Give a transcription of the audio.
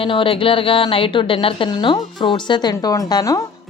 నేను రెగ్యులర్గా night dinner తినను, ఫ్రూట్సే తింటూ ఉంటాను.